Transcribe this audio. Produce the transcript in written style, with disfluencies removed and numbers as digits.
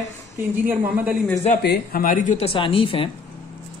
कि इंजीनियर मोहम्मद अली मिर्ज़ा पे हमारी जो तसानीफ़ हैं।